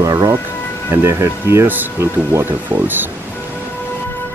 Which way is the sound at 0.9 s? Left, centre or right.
Right.